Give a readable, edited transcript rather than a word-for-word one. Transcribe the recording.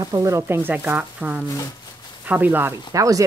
Couple little things I got from Hobby Lobby. That was it.